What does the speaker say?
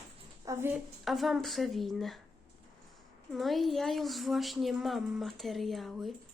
A wam przewinę. No i ja już właśnie mam materiały.